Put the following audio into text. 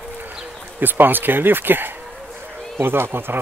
Испанские оливки. Вот так вот.